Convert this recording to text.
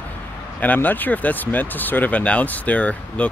And I'm not sure if that's meant to sort of announce their